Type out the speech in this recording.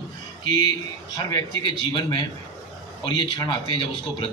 कि हर व्यक्ति के जीवन में और ये क्षण आते हैं जब उसको।